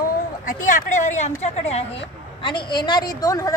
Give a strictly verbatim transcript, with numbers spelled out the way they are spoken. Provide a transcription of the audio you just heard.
ती आकडेवारी आमच्याकडे आहे आणि येणारी दोन हजार.